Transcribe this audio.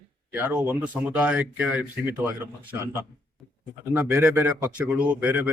ಯಾರೋ ಒಂದು ಸಮುದಾಯಕ್ಕೆ ಸೀಮಿತವಾಗಿರೋ ಪಕ್ಷ ಅಲ್ಲ. ಅದನ್ನ ಬೇರೆ ಬೇರೆ ಪಕ್ಷಗಳು ಬೇರೆ ಬೇರೆ.